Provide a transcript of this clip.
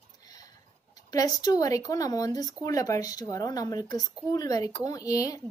+2 வரைக்கும் நம்ம வந்து ஸ்கூலில் படிச்சுட்டு வரோம். நம்மளுக்கு ஸ்கூல் வரைக்கும் ஏன்